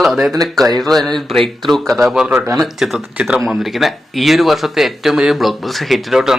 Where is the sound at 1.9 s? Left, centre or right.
Centre.